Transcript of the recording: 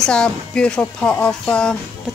It's a beautiful pot of